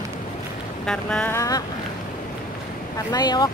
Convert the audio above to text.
Karena ya.